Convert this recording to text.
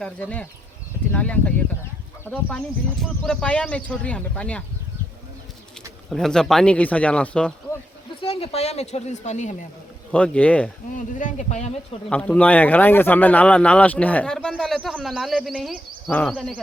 चार जने नाले का ये करा तो पानी बिल्कुल पूरे पाया में छोड़ रही हमें पानी। अब हमसे पानी कैसा जाना सो? वो दूसरे के पाया में छोड़ रही पानी हमें अब। हो गए। दूसरे के पाया में छोड़ रही। अब तुम ना यहाँ घर आएंगे समय नाला नाला नहीं है। घर बंद ले तो हम नाले भी नहीं। हाँ। जाने का।